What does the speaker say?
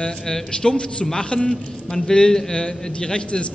stumpf zu machen. Man will die Rechte des